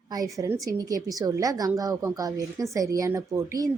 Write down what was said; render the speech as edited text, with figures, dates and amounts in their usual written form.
Hi friends, இன்றைக்கி எபிசோடில் கங்காவுக்கும் காவேரிக்கும் சரியான போட்டி.